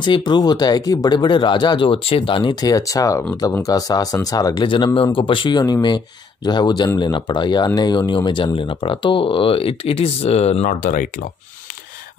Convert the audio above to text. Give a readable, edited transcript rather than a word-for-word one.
से ये प्रूव होता है कि बड़े बड़े राजा जो अच्छे दानी थे, अच्छा मतलब उनका सा संसार, अगले जन्म में उनको पशु योनि में जो है वो जन्म लेना पड़ा या अन्य योनियों में जन्म लेना पड़ा। तो it is not the right law.